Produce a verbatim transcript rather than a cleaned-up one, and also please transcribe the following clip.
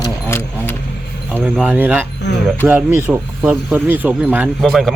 เอาเอาเอาเอาน้อยๆนี่ละ อืม เพื่อมีโชคเพื่อเพื่อมีโชคมีหมัน บ่แม่น.